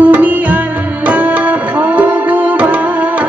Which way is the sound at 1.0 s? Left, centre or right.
Right.